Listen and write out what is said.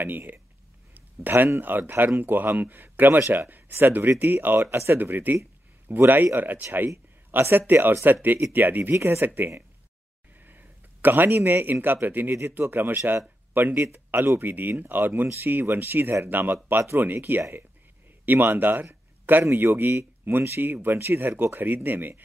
है। धन और धर्म को हम क्रमशः सद्वृत्ति और असद्वृत्ति, बुराई और अच्छाई, असत्य और सत्य इत्यादि भी कह सकते हैं। कहानी में इनका प्रतिनिधित्व क्रमशः पंडित अलोपीदीन और मुंशी वंशीधर नामक पात्रों ने किया है। ईमानदार कर्मयोगी मुंशी वंशीधर को खरीदने में।